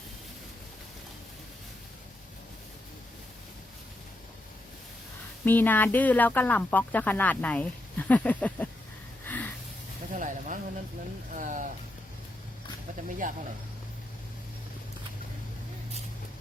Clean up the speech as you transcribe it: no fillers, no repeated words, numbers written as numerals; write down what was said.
มีนาดื้อแล้วก็หล่ำป๊อกจะขนาดไหน ไม่เท่าไหร่ละมั้งเพราะนั้น ก็จะไม่ยากเท่าไหร่